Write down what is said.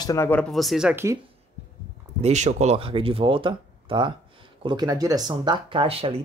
Mostrando agora para vocês aqui. Deixa eu colocar aqui de volta, tá? Coloquei na direção da caixa ali.